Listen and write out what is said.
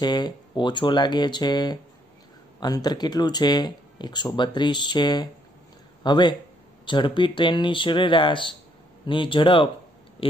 છે? ઓછો લાગે છે. અંતર કેટલું છે? 132 છે. હવે ઝડપી ટ્રેનની સરેરાશની ઝડપ એ